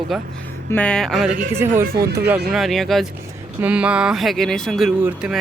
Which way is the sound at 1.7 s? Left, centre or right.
Right.